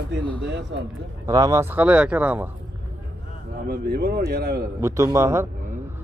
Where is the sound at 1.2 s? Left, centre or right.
Centre.